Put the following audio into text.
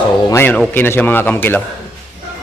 So ngayon okay na siya mga kamukil. Oh.